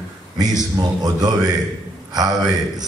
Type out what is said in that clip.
Mi smo od ove have.